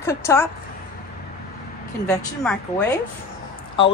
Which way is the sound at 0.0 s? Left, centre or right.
Centre.